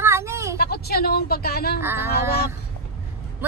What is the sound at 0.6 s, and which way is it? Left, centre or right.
Speech, left.